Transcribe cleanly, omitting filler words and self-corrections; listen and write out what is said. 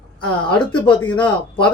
அடுத்து பார்த்தீங்கன்னா